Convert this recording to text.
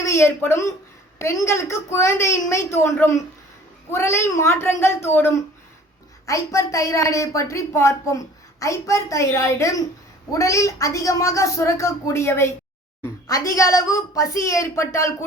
ஏற்படும். பெண்களுக்கு குழந்தையின்மை தோன்றும். குரலில் மாற்றங்கள் தோடும். ஹைப்பர் தைராய்டை பற்றி பார்ப்போம். ஹைப்பர் தைராய்டு உடலில் அதிகமாக சுரக்கக்கூடியவை. அதிக அளவு பசி ஏற்பட்டால் கூட.